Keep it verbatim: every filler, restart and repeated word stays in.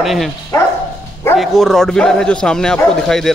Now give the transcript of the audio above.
हैं। एक और रॉटवीलर है जो सामने आपको दिखाई दे रहा।